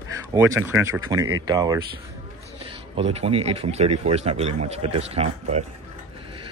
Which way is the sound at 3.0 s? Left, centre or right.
Centre.